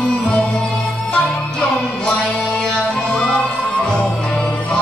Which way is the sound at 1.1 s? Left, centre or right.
Centre.